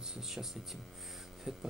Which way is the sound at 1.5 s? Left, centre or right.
Centre.